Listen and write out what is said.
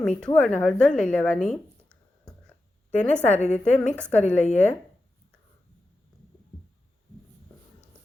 મીઠું અને હળદર લઈ લેવાની. તેને સારી રીતે મિક્સ કરી લઈએ.